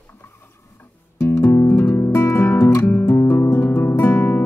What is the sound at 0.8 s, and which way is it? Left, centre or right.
Music, left.